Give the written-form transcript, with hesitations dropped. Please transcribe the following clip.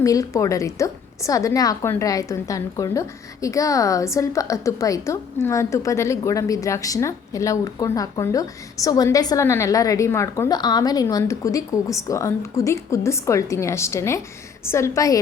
Milk powder ಇತ್ತು, so ಅದನ್ನೇ ಹಾಕ್ಕೊಂಡ್ರೆ ಆಯಿತು ಅಂತ ಅಂದ್ಕೊಂಡು ಈಗ ಸ್ವಲ್ಪ ತುಪ್ಪ ಇತ್ತು, ತುಪ್ಪದಲ್ಲಿ ಗೋಡಂಬಿ ದ್ರಾಕ್ಷಿನ ಎಲ್ಲ ಹುರ್ಕೊಂಡು ಹಾಕ್ಕೊಂಡು, ಸೊ ಒಂದೇ ಸಲ ನಾನೆಲ್ಲ ರೆಡಿ ಮಾಡಿಕೊಂಡು ಆಮೇಲೆ ಇನ್ನೊಂದು ಕುದಿ ಒಂದು ಕುದಿ ಕುದಿಸ್ಕೊಳ್ತೀನಿ ಅಷ್ಟೇ. ಸ್ವಲ್ಪ.